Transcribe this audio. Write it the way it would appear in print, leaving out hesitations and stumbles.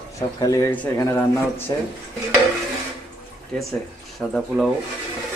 সব খালি হয়ে গেছে। এখানে রান্না হচ্ছে, ঠিক আছে, সাদা পোলাও।